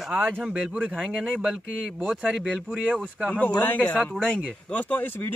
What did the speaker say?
आज हम भेलपुरी खाएंगे नहीं, बल्कि बहुत सारी भेलपुरी है उसका हम बम के साथ उड़ाएंगे। दोस्तों इस वीडियो।